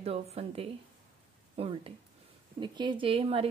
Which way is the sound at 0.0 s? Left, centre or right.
Right.